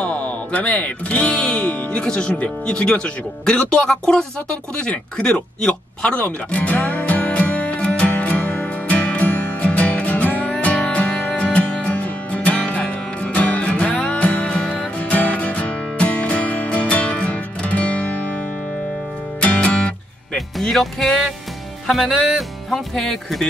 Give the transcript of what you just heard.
그 다음에 D 이렇게 쳐주시면 돼요. 이 두 개만 쳐주시고, 그리고 또 아까 코러스에 썼던 코드 진행 그대로 이거 바로 나옵니다. 네, 이렇게 하면은 형태 그대로.